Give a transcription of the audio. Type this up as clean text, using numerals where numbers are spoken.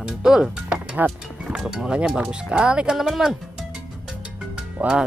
Mantul. Lihat, truk molennya bagus sekali kan teman-teman. Wah,